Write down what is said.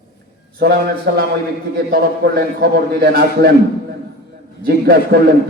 সুলাইমান আলাইহিস সালাম ওই ব্যক্তিকে তলব করলেন, খবর দিলেন, আসলেন, জিজ্ঞাসা করলেন।